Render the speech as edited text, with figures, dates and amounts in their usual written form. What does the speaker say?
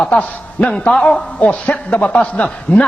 Batas ng tao o set na batas na.